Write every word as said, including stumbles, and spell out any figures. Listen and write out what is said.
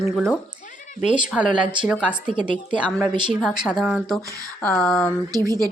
গুলো বেশ ভালো লাগছিল কাছ থেকে দেখতে। আমরা বেশিরভাগ সাধারণত টিভিতে।